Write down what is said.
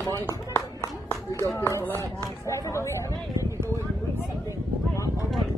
Money. You go, kid, relax.